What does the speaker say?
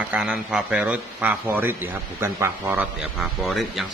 Makanan favorit ya, bukan favorit ya, favorit yang